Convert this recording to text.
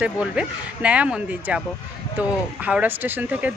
বলবে নয়া মন্দির যাব। তো হাওড়া স্টেশন থেকে।